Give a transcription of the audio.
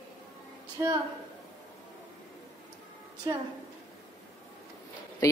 6 6.